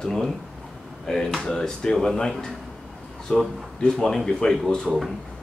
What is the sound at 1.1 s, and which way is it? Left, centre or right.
Speech, centre.